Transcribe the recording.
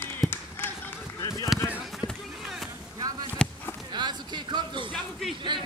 Ja, ist okay, komm so. Ja, okay.